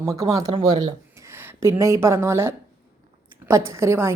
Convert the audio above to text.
നമുക്ക് മാത്രം പോരല്ലോ. പിന്നെ ഈ പറഞ്ഞ പോലെ പച്ചക്കറി.